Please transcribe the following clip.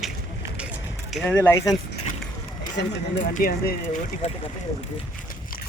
இது வந்து லைசன்ஸ். இது வந்து வண்டியை வந்து ஓட்டி பார்த்து கற்றுக்கிறதுக்கு.